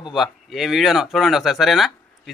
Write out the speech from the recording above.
ఏం వీడియోనో చూడండి ఒకసారి, సరేనా?